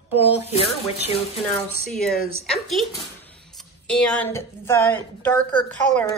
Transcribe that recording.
bowl here, which you can now see is empty. And the darker color